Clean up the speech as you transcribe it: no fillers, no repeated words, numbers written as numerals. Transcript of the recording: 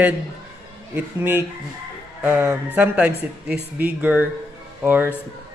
It make sometimes it is bigger or